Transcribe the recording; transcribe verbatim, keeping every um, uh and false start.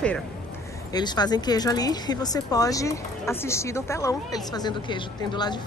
Feira. Eles fazem queijo ali e você pode assistir no telão eles fazendo queijo, tendo lá de